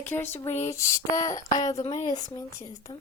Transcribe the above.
Security Breach'te aradığımın resmini çizdim.